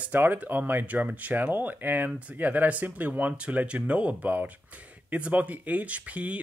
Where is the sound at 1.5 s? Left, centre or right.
Right.